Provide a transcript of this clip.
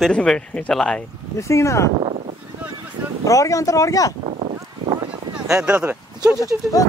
ᱛᱤᱨᱮ ᱪᱟᱞᱟᱜᱼᱟᱭ? ᱢᱤᱥᱤᱝ ᱦᱮᱱᱟᱜᱼᱟ᱾ ᱨᱚᱦᱚᱲ ᱜᱮᱭᱟ ᱚᱱᱛᱮ, ᱨᱚᱦᱚᱲ ᱜᱮᱭᱟ? ᱦᱮᱸ, ᱫᱮᱞᱟ ᱛᱚᱵᱮ᱾ ᱪᱚ, ᱪᱚ, ᱪᱚ, ᱪᱚ, ᱪᱚ᱾